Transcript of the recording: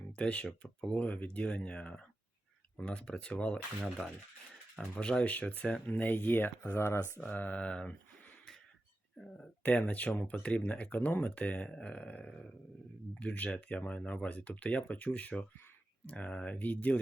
Те, щоб пологове відділення у нас працювало і надалі. Вважаю, що це не є зараз те, на чому потрібно економити бюджет, я маю на увазі. Тобто я почув, що відділ.